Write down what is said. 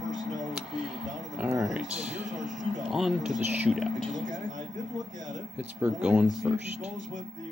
All right, on to the shootout. Pittsburgh going first.